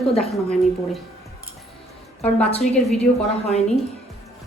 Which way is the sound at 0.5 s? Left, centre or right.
Centre.